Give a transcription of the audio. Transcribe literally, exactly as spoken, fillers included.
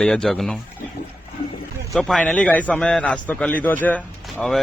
લઈએ જગનું. તો finally guys, અમે નાસ્તો કરી લીધો છે હવે.